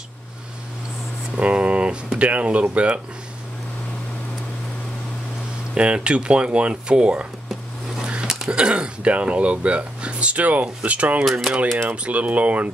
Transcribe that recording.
Down a little bit. And 2.14. Down a little bit. Still, the stronger in milliamps, a little lower in